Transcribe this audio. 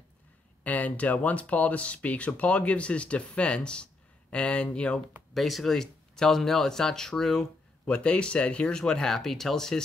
and wants Paul to speak. So Paul gives his defense and, basically tells him, no, it's not true what they said. Here's what happened. He tells his